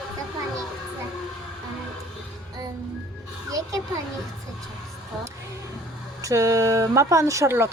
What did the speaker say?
Co pani chce? Jakie pani chce ciasto? Czy ma pan szarlotkę?